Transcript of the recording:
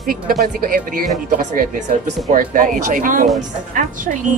Think napansin ko every year nandito ka sa Red Whistle to support the HIV cause. Actually,